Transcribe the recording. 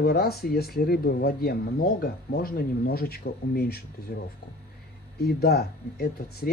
Раз, если рыбы в воде много, можно немножечко уменьшить дозировку. И да, этот средство.